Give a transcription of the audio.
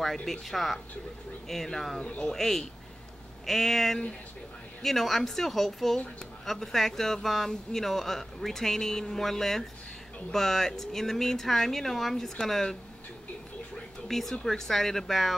I big chop in 08. And, you know, I'm still hopeful of the fact of, you know, retaining more length. But in the meantime, you know, I'm just going to be super excited about.